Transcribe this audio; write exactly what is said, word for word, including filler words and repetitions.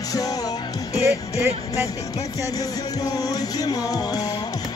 Eh, eh, metti che sia l'ultimo.